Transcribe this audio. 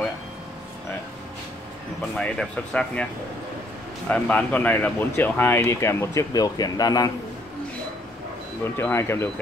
Đấy. Một con máy đẹp xuất sắc nhé. Em bán con này là 4,2 triệu đi kèm một chiếc điều khiển đa năng. 4,2 triệu kèm điều khiển.